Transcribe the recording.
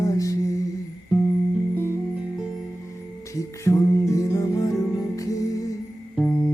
আসে ঠিক সন্ধে নামার মুখে।